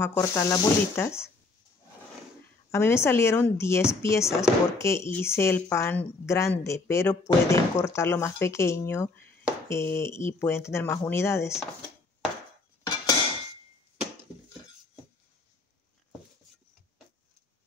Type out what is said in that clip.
A cortar las bolitas. A mí me salieron 10 piezas porque hice el pan grande, pero pueden cortarlo más pequeño y pueden tener más unidades.